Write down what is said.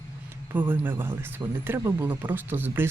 Повимивались вони. Треба було просто збризкати.